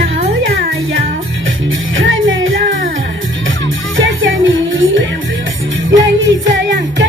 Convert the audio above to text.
摇呀摇，太美了，谢谢你愿意这样跟。